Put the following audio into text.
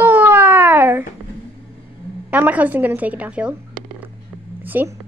Score! Now my cousin's going to take it downfield. See?